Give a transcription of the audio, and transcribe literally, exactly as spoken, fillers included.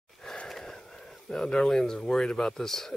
Now Darlene's worried about this.